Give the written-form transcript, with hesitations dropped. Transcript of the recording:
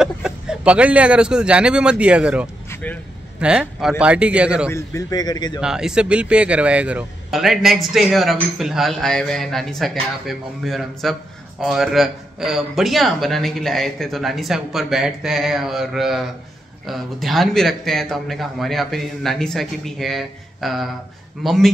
पकड़ लिया अगर उसको तो जाने भी मत दिया करो, हैं, और पार्टी किया करो, बिल पे करके जाओ। हाँ, इससे बिल पे करवाया करो। Alright, next day है और अभी फिलहाल आए हुए हैं नानी सा के यहाँ पे मम्मी और हम सब, और बढ़िया बनाने के लिए आए थे। तो नानी साहब ऊपर बैठते हैं और वो ध्यान भी रखते हैं। तो हमने कहा हमारे यहाँ पे नानी सा की भी है, मम्मी।